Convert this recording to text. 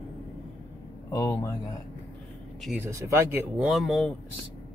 Oh my God. Jesus, if I get one more.